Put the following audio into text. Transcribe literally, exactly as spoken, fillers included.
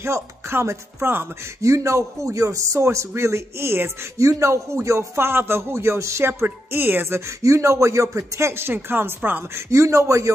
Help cometh from. You know who your source really is. You know who your father, who your shepherd is. You know where your protection comes from. You know where your